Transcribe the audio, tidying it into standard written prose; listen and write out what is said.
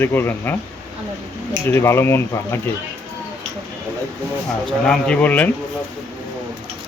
করবেন না, যদি ভালো মন পান নাকি? আচ্ছা, নাম কি বললেন?